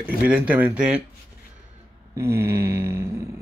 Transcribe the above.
Evidentemente,